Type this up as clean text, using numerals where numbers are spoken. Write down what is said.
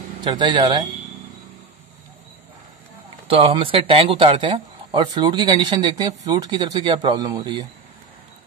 चढ़ता ही जा रहा है। तो अब हम इसका टैंक उतारते हैं और फ्लूइड की कंडीशन देखते हैं, फ्लूइड की तरफ से क्या प्रॉब्लम हो रही है।